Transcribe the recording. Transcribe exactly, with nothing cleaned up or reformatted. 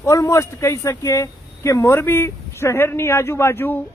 Almost કહી શકીએ કે મોરબી શહેરની આજુબાજુ.